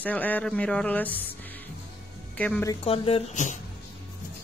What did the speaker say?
DSLR, mirrorless, camcorder.